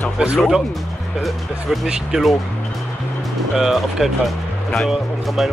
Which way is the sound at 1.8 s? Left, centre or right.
Centre.